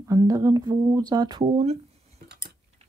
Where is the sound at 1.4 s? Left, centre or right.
Right.